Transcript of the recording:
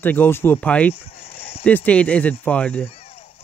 That goes through a pipe. This stage isn't fun.